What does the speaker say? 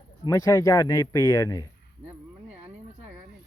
ไม่ใช่หญ้าเนเปียนี่ เนี่ยมันเนี่ยอันนี้ไม่ใช่ครับนี่